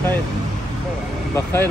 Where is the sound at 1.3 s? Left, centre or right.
Centre.